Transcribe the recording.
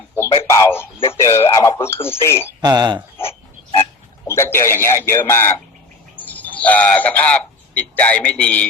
ผมไปเป่า ผมจะเจออัมพฤกษ์ครึ่งซีก อ่า ผมจะเจออย่างเงี้ย เยอะมาก สภาพจิตใจไม่ดี